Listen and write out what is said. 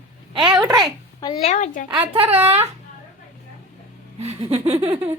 ए, उठ रे. लय मजा. अथर्व.